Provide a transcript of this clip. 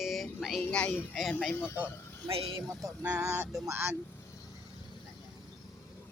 Maingay. Ayan, may motor. May motor na dumaan. Ayan.